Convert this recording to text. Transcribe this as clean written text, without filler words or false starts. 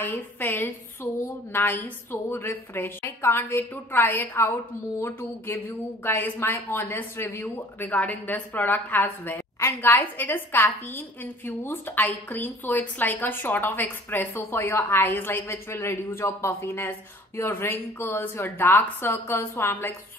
I felt so nice, so refreshed. I can't wait to try it out more to give you guys my honest review regarding this product as well. And guys, it is caffeine infused eye cream, so it's like a shot of espresso for your eyes, like which will reduce your puffiness, your wrinkles, your dark circles. So I'm like